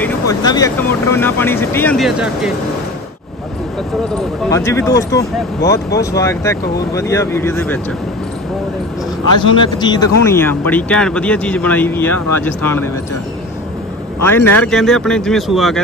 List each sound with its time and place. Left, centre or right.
0.0 s speech: centre
4.5 s speech: centre
9.4 s speech: centre
14.2 s speech: centre